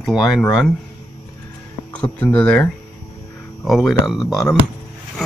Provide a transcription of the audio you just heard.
The line run clipped into there all the way down to the bottom.